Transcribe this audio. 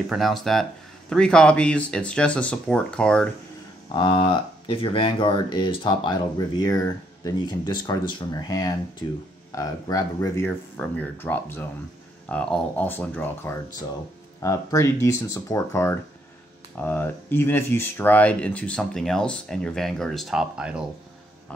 Pronounce that. 3 copies. It's just a support card. If your Vanguard is top idol Riviere, then you can discard this from your hand to grab a Riviere from your drop zone. Also draw a card. So pretty decent support card. Even if you stride into something else and your Vanguard is top idol,